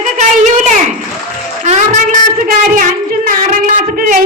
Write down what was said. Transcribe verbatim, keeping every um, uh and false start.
കഴിയൂലേ? ആറാം ക്ലാസ്സുകാരി, അഞ്ചും ആറാം ക്ലാസ്.